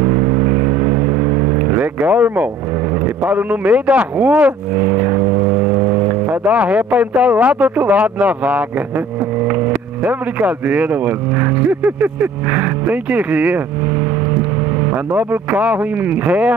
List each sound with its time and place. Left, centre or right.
0.0 s vehicle: right
3.3 s speech: right
10.0 s speech: right
15.1 s speech: centre